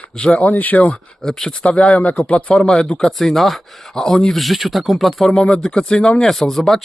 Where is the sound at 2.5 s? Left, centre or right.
Centre.